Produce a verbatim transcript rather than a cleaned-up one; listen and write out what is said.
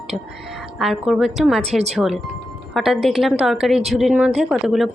আর করবো একটু মাছের ঝোল। হঠাৎ দেখলাম তরকারির ঝুড়ির মধ্যে কতগুলো।